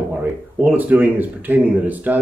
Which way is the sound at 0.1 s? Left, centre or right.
Right.